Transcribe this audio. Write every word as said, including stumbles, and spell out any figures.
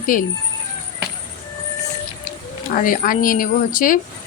তেল। আর আর নিয়ে নেব হচ্ছে।